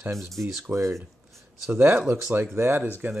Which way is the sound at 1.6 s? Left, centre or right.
Right.